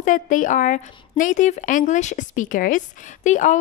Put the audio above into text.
That they are native English speakers, they